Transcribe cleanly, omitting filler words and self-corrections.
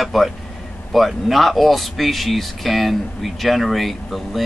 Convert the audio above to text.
But not all species can regenerate the